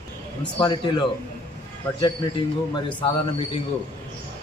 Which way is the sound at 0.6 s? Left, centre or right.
Centre.